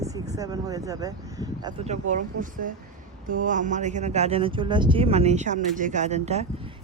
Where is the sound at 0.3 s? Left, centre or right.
Centre.